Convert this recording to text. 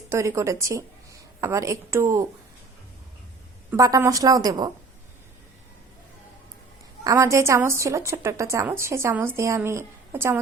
তৈরি করেছি। আবার একটু বাটা মশলাও দেব। আমার যে চামচ ছিল ছোট্ট একটা চামচ, সেই চামচ দিয়ে আমি ওই চামচ।